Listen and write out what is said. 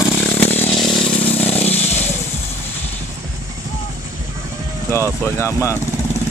ก็สวยงามมาก